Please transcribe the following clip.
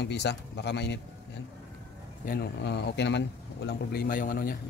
Pisa, baka mainit. Yan. Yan, oh, okay naman. Walang problema yung ano niya.